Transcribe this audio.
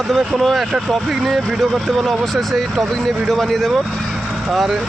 মাধ্যমে কোনো একটা টপিক নিয়ে ভিডিও করতে বলো, অবশ্যই সেই টপিক নিয়ে ভিডিও বানিয়ে দেবো। আর।